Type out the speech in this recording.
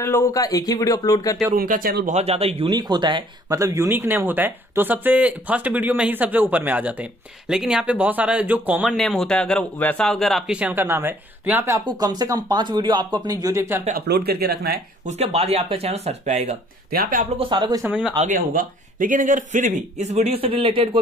लोगों का एक ही वीडियो अपलोड करते हैं और उनका चैनल बहुत ज्यादा यूनिक होता है, मतलब यूनिक नेम होता है, तो सबसे फर्स्ट वीडियो में ही सबसे ऊपर में आ जाते हैं। लेकिन यहाँ पे बहुत सारा जो कॉमन नेम होता है, अगर वैसा अगर आपके चैनल का नाम है तो यहाँ पे आपको कम से कम 5 वीडियो आपको अपने यूट्यूब चैनल पे अपलोड करके रखना है, उसके बाद ही आपका चैनल सर्च पे आएगा। तो यहाँ पे आप लोग को सारा कुछ समझ में आ गया होगा। लेकिन अगर फिर भी इस वीडियो से रिलेटेड कोई